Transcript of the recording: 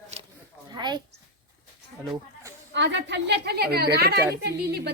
હાય. Hello. આજે થલ્લે થલ્લે. હવે battery charging.